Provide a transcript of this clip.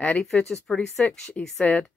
Addie Fitch is pretty sick, he said.